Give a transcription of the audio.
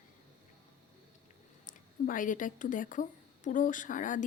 বাইরেটা একটু দেখো, পুরো সারা।